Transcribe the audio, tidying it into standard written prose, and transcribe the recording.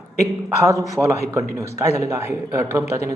एक हा जो फॉल आहे कंटिन्युअस, काय झालेला आहे, ट्रम्प तात्याने.